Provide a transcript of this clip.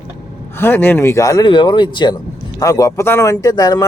నేను మీకు ఆల్రెడీ వివరం ఇచ్చాను. ఆ గొప్పతనం అంటే దాని.